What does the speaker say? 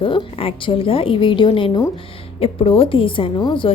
యాక్చువల్గా ఈ వీడియో నేను ఎప్పుడో తీసాను. సో